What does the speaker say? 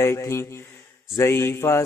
बैठी। ज़ईफ़ा।